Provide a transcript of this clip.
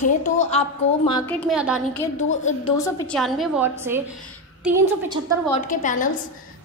तो आपको मार्केट में अदानी के 295 वाट से 375 वाट के पैनल्स।